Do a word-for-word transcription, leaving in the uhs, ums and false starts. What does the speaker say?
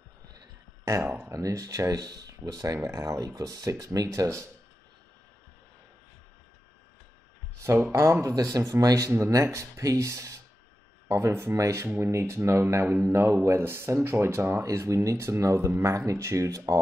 L. And in this case, we're saying that L equals six meters. So armed with this information, the next piece of information we need to know, now we know where the centroids are, is we need to know the magnitudes of